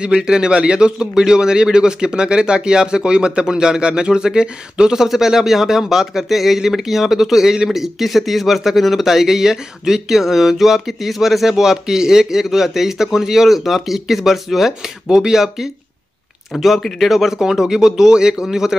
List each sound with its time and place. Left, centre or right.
0.0 s a man's voice: right
4.9 s speech: centre
15.0 s speech: centre